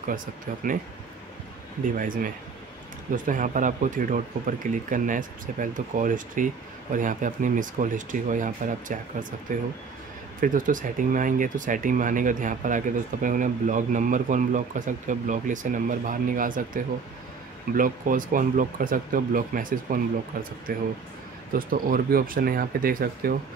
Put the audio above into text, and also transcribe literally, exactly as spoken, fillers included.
कर सकते हो अपने डिवाइस में। दोस्तों यहाँ पर आपको थ्री डॉट के ऊपर क्लिक करना है। सबसे पहले तो कॉल हिस्ट्री और यहाँ पे अपनी miss call history को यहाँ पर आप चेक कर सकते हो। फिर दोस्तों सेटिंग में आएंगे तो सेटिंग में आने के बाद यहाँ पर आके दोस्तों अपने उन्हें ब्लॉक नंबर को अनब्लॉक कर सकते हो, ब्लॉक लिस्ट से नंबर बाहर निकाल सकते हो, ब्लॉक कॉल्स को अनब्लॉक कर सकते हो, ब्लॉक मैसेज को अनब्लॉक कर सकते हो। दोस्तों और भी ऑप्शन है यहाँ पे देख सकते हो।